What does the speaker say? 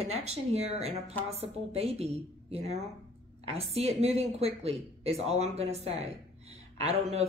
Connection here and a possible baby, you know. I see it moving quickly is all I'm going to say. I don't know.